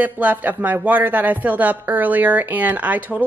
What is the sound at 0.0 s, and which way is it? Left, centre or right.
Speech, right.